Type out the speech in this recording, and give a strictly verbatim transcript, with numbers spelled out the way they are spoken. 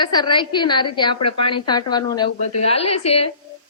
Pressure રાખીને આ રીતે આપણે પાણી છાંટવાનું ને એવું બધું હાલે છે.